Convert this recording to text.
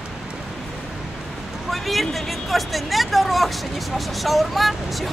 Повірте, він коштує не дорогше, ніж ваша шаурма чи